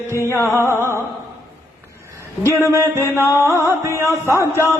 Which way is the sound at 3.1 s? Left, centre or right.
Left.